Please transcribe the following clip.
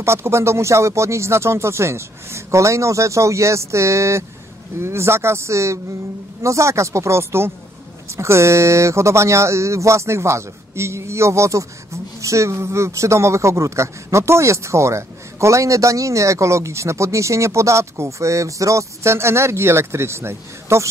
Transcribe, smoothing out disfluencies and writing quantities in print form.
Wypadku będą musiały podnieść znacząco czynsz. Kolejną rzeczą jest zakaz, no zakaz po prostu hodowania własnych warzyw i owoców przy domowych ogródkach. No to jest chore. Kolejne daniny ekologiczne, podniesienie podatków, wzrost cen energii elektrycznej. To